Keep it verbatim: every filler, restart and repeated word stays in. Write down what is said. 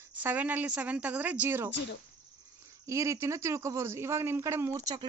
ಸೆವೆನಲ್ಲಿ seven ತೆಗೆದ್ರೆ zero. Zero. ಈ ರೀತಿನೂ ತಿಳ್ಕೊಬೋದು. ಇವಾಗ ನಿಮ್ಮ ಕಡೆ ಮೂರು ಚಾಕ್ಲೇಟ್.